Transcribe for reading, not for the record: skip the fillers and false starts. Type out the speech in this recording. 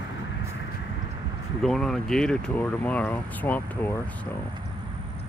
We're going on a gator tour tomorrow, swamp tour, so.